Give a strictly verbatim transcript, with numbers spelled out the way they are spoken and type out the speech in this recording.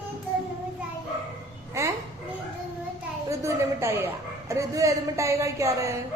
ഏ, ഋതുവിന്റെ മിഠായിയാ? ഋതു ഏത് മിഠായി കഴിക്കാറ്?